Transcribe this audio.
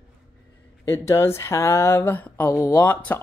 It does have a lot to